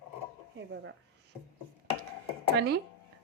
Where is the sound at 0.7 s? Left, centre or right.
Right.